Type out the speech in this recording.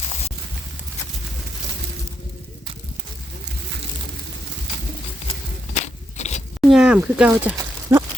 งามคือเก่าจ้ะเนาะ